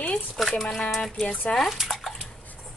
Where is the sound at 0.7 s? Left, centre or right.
Centre.